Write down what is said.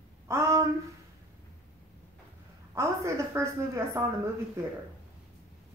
I would say the first movie I saw in the movie theater.